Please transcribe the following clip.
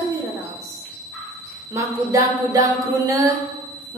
Reraos. Makudang-kudang kruna.